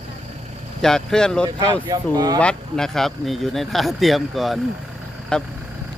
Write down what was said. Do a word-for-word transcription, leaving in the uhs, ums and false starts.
จะเคลื่อนรถเข้าสู่วัดนะครับ นี่อยู่ในท่าเตรียมก่อน ครับ